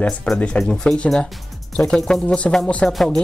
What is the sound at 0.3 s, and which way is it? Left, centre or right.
Speech, left.